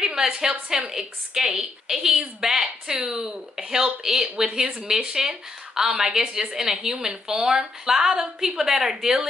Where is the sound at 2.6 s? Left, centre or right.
Right.